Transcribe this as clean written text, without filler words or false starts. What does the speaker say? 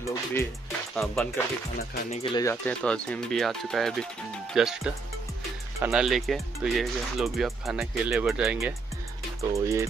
लोग भी बंद करके खाना खाने के लिए जाते हैं। तो अजीम भी आ चुका है अभी जस्ट खाना लेके, तो ये लोग भी अब खाना के लिए बैठ जाएंगे। तो ये।